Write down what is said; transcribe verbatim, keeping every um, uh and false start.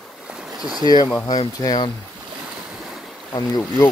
Just here in my hometown on the York.